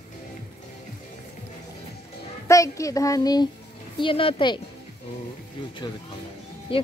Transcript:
Take it, honey. You know take. Oh, you choose the color. You.